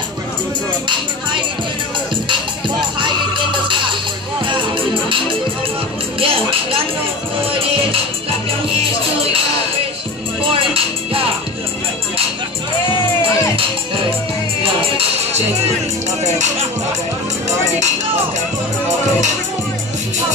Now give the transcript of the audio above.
Higher than the roof, higher than the sky. Yeah, y'all know who it is. Clap your hands to Young Rich Corey. Yeah. Hey, yeah, check it. Okay.